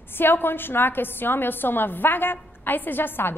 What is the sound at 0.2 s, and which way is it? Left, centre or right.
A woman's voice, left.